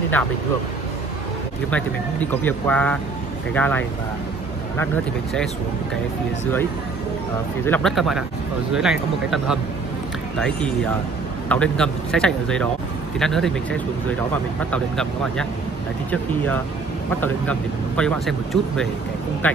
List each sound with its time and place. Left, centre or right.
2.4 s speech: centre
7.6 s speech: centre
11.4 s speech: centre
17.2 s speech: centre